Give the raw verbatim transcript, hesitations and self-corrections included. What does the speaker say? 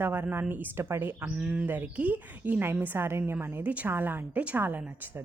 వాతావరణాన్ని ఇష్టపడే అందరికీ ఈ నైమిశారణ్యం అనేది చాలా అంటే చాలా నచ్చుతుంది.